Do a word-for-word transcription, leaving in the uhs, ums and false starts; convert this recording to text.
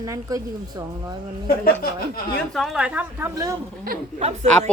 นั้นก็ยืมสองร้อยวันนี้ยืมร้อย ยืมสองร้อยทำทำลืมทำเสย